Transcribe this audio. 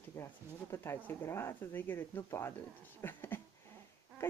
Играться, уже пытаются играться, заигрывать, но падают еще.